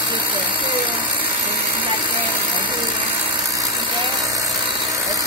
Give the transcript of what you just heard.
Get that hair, and you got that, a hair, see that? That's